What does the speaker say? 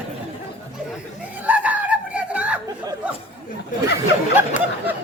நீ இல்லாத ஆட முடியாதுடா.